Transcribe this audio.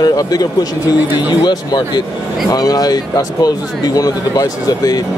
A bigger push into the U.S. market, and I suppose this will be one of the devices that they